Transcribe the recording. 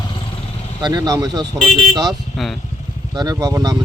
তাদের নাম হয়েছে সরজিৎ দাস। হ্যাঁ। তাদের বাবার নাম।